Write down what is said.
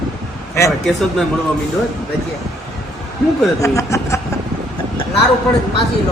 અમારા કેશોદમાં મળવા માંડ્યો. શું કરે તું? લારું પડે તો પાછી.